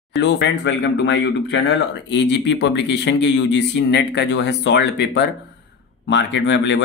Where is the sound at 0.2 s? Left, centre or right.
Left.